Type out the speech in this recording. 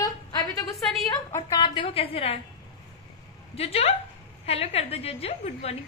अभी तो गुस्सा नहीं हो। और कांप देखो कैसे रहा है। जोजो हेलो कर दो, जोजो गुड मॉर्निंग।